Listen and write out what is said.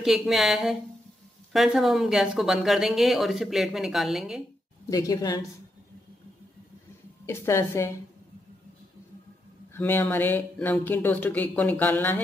Cake में आया है। फ्रेंड्स, अब हम गैस को बंद कर देंगे और इसे प्लेट में निकाल लेंगे। देखिए फ्रेंड्स, इस तरह से हमें हमारे नमकीन टोस्टर केक को निकालना है।